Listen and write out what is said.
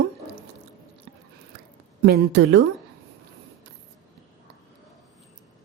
మెంతులు.